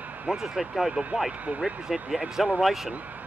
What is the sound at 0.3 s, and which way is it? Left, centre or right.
Speech, centre.